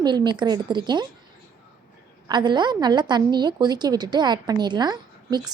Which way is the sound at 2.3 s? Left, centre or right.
Centre.